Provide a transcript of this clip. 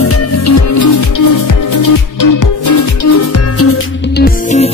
(no speech)